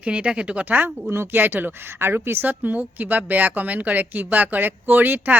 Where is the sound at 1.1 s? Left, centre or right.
Right.